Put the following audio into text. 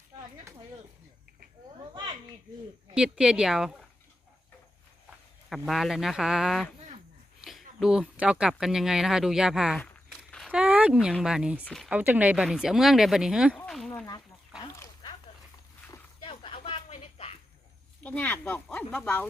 คิดเที่ยเดียว กลับบ้านแล้วนะคะ ดูจะเอากลับกันยังไงนะคะ ดูย่าพา จ้าอหย่างบ้านนี้สิเอาจังใดบ้านนี้สิเอาเมืองใดบ้านนี้ฮะ โอ้ยมันหนักหรอก เจ้าก็เอาวางไว้ในกะ ก็หนักดอกโอ้ยเบาๆ